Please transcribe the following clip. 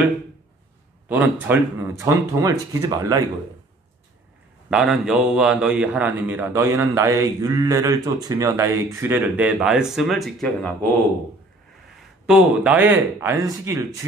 또는 전통을 지키지 말라 이거예요. 나는 여호와 너희 하나님이라. 너희는 나의 율례를 쫓으며 나의 규례를, 내 말씀을 지켜 행하고 또 나의 안식일,